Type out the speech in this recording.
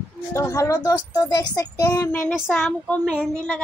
तो हेलो दोस्तों, देख सकते हैं मैंने शाम को मेहंदी लगा।